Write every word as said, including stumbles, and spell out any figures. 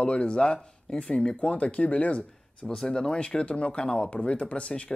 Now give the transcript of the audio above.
Valorizar? Enfim, me conta aqui, beleza? Se você ainda não é inscrito no meu canal, aproveita para se inscrever.